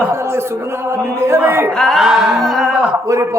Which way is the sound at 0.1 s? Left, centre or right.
Right.